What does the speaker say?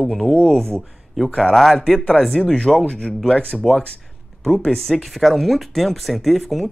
Novo e o caralho, ter trazido os jogos do Xbox pro PC que ficaram muito tempo sem ter, ficou muito